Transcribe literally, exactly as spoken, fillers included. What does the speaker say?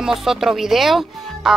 Otro video.